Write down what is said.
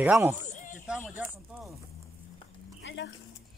Llegamos. Aquí estamos ya con todo. Aló.